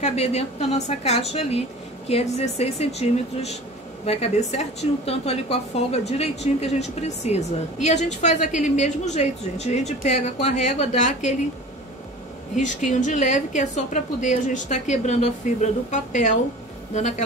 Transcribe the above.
Caber dentro da nossa caixa ali, que é 16 centímetros. Vai caber certinho, tanto ali com a folga direitinho que a gente precisa. E a gente faz aquele mesmo jeito, gente. A gente pega com a régua, dá aquele risquinho de leve, que é só pra poder a gente tá quebrando a fibra do papel, dando aquela